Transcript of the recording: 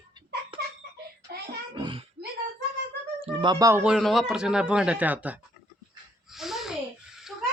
भाऊ बहीण वापरते ना भांड्या त्या आता. मम्मी, तू काय?